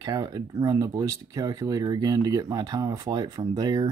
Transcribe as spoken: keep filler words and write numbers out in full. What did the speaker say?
run the ballistic calculator again to get my time of flight from there.